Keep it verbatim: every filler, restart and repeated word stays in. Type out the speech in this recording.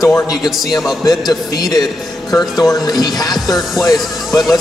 Thornton, you can see him a bit defeated. Kirk Thornton, he had third place, but let's